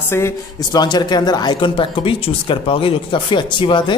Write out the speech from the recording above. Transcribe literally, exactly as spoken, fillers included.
से इस लॉन्चर के अंदर आइकन पैक को भी चूज कर पाओगे, जो कि काफ़ी अच्छी बात है।